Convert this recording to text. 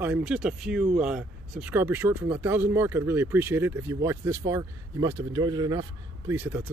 I'm just a few subscribers short from the 1,000 mark. I'd really appreciate it. If you watched this far, you must have enjoyed it enough. Please hit that